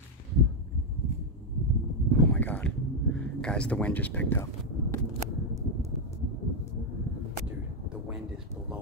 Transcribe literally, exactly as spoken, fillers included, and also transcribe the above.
Oh my God. Guys, the wind just picked up. Dude, the wind is blowing.